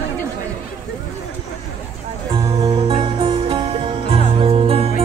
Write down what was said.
(no speech)